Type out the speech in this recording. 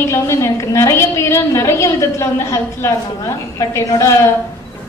வந்து எனக்கு நிறைய பேர் நிறைய விதத்தில் வந்து ஹெல்ப்ஃபுல்லாக இருந்தாங்க. பட் என்னோட